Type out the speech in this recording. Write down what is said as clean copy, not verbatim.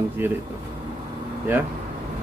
Kiri tuh ya.